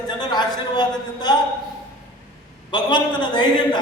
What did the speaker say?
ಜನರ ಆಶೀರ್ವಾದದಿಂದ, ಭಗವಂತನ ದಯದಿಂದ.